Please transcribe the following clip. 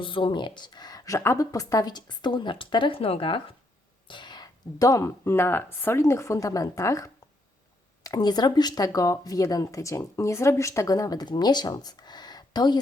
Zrozumieć, że aby postawić stół na czterech nogach, dom na solidnych fundamentach, nie zrobisz tego w jeden tydzień, nie zrobisz tego nawet w miesiąc. To jest